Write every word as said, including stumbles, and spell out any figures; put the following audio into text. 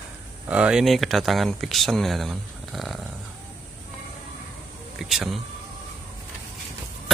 Uh, ini kedatangan Vixion ya teman, uh, Vixion.